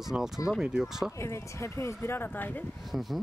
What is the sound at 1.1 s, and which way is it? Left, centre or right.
Speech, left.